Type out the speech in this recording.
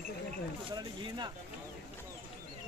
घेना.